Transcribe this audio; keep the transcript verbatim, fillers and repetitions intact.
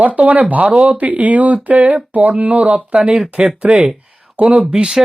বর্তমানে ভারত ইইউতে পণ্য রপ্তানির ক্ষেত্রে কোনো বিশেষ।